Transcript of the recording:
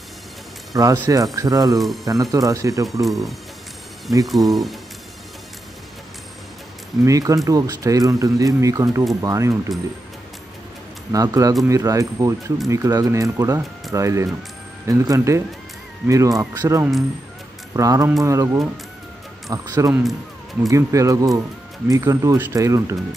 రాసే అక్షరాలు పెన్నుతో రాసేటప్పుడు మీకంటూ ఒక స్టైల్ ఉంటుంది, మీకంటూ ఒక బాణీ ఉంటుంది. నాకులాగా మీరు రాయకపోవచ్చు, మీకులాగా నేను కూడా రాయలేను. ఎందుకంటే మీరు అక్షరం ప్రారంభం ఎలాగో అక్షరం ముగింపు ఎలాగో మీకంటూ ఒక స్టైల్ ఉంటుంది.